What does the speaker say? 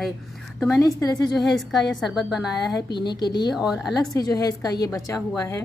तो मैंने इस तरह से जो है इसका यह शरबत बनाया है पीने के लिए और अलग से जो है इसका ये बचा हुआ है।